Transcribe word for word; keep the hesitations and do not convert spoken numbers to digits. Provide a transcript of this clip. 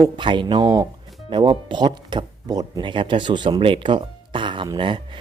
กภายนอก แม้ว่าพล็อตกับบทนะครับจะสุดสำเร็จก็ตามนะ